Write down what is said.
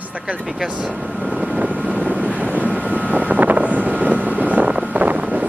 Está acá el Picas.